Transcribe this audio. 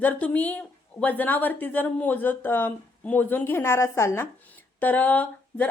जर तुम्ही वजनावरती जर मोजून घेणार असाल ना, तर जर